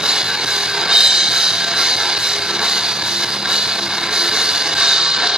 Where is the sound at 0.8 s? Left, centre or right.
Right.